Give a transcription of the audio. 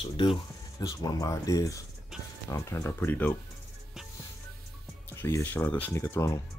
So do this is one of my ideas. Turned out pretty dope. So yeah, shout out to Sneakerthrone.